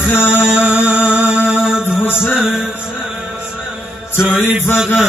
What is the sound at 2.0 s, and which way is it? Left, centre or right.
Music, left.